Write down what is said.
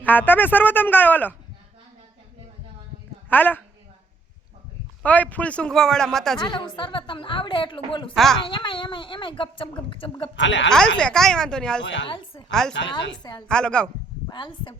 હા, તમે સર્વોત્તમ ગાયો. હાલો હાલો. ઓય ફૂલ સૂંઘવા વાળા માતાજી. હાલો, હું સર્વોત્તમ આવડે એટલું બોલું. હા. એમાં ગપચપ ગપચપ ગપચપ. હાલે. હાલશે, કાંઈ વાંધો નહીં, હાલશે. હાલશે. હાલશે. હાલશે, હાલશે. હાલો, ગાઓ. હાલશે.